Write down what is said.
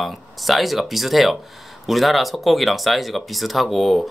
사이즈가 비슷해요. 우리나라 석고기랑 사이즈가 비슷하고.